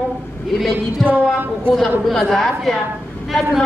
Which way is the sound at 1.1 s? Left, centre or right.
Right.